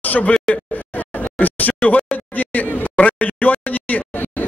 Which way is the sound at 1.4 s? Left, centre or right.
Left.